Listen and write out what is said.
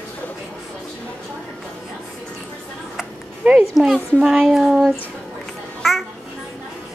Where's my smiles?